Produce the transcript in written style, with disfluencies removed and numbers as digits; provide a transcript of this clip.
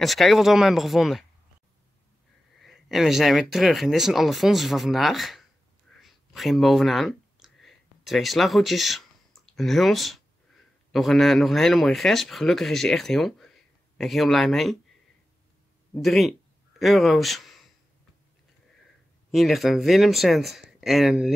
En eens kijken wat we allemaal hebben gevonden. En we zijn weer terug. En dit zijn alle fondsen van vandaag. We beginnen bovenaan. Twee slaghoedjes. Een huls. Nog een hele mooie gesp. Gelukkig is hij echt heel. Daar ben ik heel blij mee. 3 euro's. Hier ligt een Willemcent en een